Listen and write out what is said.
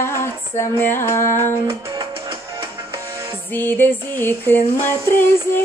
Viața mea. Zi de zi când mă trezesc.